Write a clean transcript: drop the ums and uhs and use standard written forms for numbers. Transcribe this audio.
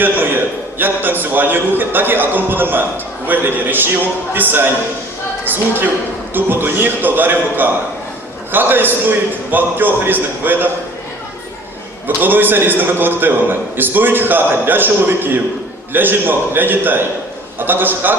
Поєднує як танцювальні рухи, так і акомпанемент у вигляді речівок, пісень, звуків, тупоту ніг та ударів руками. Хака існують в багатьох різних видах, виконуються різними колективами. Існують хака для чоловіків, для жінок, для дітей, а також хака.